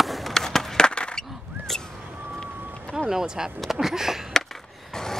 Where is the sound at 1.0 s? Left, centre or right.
Centre.